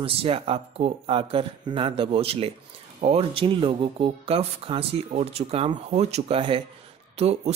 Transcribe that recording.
समस्या आपको आकर ना दबोच ले। और जिन लोगों को कफ, खांसी और जुकाम हो चुका है तो।